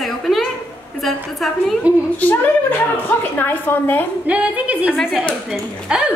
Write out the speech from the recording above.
I open it? Is that what's happening? Mm-hmm. Shall anyone have a pocket knife on them? No, I think it's easy to open. Oh!